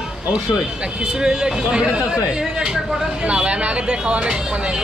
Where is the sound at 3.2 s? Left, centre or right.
Right.